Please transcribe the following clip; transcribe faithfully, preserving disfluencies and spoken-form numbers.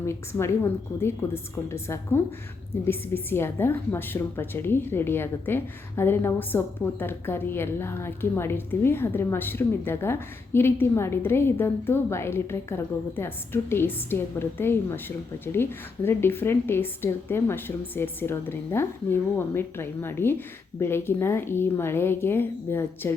Mix ಮಾಡಿ ಒಂದು ಕುದಿ ಕುದಿಸ್ಕೊಂಡ್ರೆ ಸಾಕು, ಬಿಸಿ ಬಿಸಿಯಾದ ಮಶ್ರೂಮ್ ಪಚಡಿ ರೆಡಿಯಾಗುತ್ತೆ. ಆದರೆ ನಾವು ಸೊಪ್ಪು ತರಕಾರಿ ಎಲ್ಲ ಹಾಕಿ ಮಾಡಿರ್ತೀವಿ, ಆದರೆ ಮಶ್ರೂಮ್ ಇದ್ದಾಗ ಈ ರೀತಿ ಮಾಡಿದರೆ ಇದಂತೂ ಬಾಯಲ್ಲಿಟ್ಟರೆ ಕರಗೋಗುತ್ತೆ, ಅಷ್ಟು ಟೇಸ್ಟಿಯಾಗಿ ಬರುತ್ತೆ ಈ ಮಶ್ರೂಮ್ ಪಚಡಿ. ಅಂದರೆ ಡಿಫ್ರೆಂಟ್ ಟೇಸ್ಟ್ ಇರುತ್ತೆ ಮಶ್ರೂಮ್ ಸೇರಿಸಿರೋದ್ರಿಂದ. ನೀವು ಒಮ್ಮೆ ಟ್ರೈ ಮಾಡಿ. ಬೆಳಗಿನ ಈ ಮಳೆಗೆ ಚಳಿ.